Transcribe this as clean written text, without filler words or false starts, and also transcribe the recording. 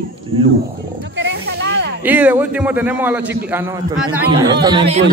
lujo. ¿No querés ensalada? Y de último tenemos a la chicle. Ah, no, esto no incluye, esto no incluye.